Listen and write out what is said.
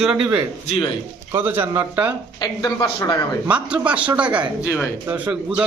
জোড়া নিবে? জি ভাই। কত চান নটটা? একদম 500 টাকা ভাই। মাত্র 500 টাকায়? জি ভাই। দর্শক।